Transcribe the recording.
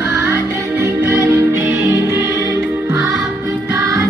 वादन करते हैं आपका।